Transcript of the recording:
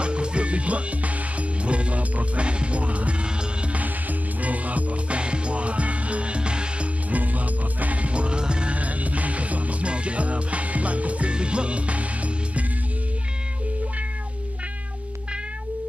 Like a Philly blunt. Roll up a fat one. Roll up a fat one. Roll up a fat one. 'Cause I'ma smoke you up like a Philly blunt.